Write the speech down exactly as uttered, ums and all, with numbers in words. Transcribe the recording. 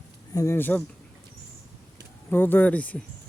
এই সব রোদ হয়ে রয়েছে।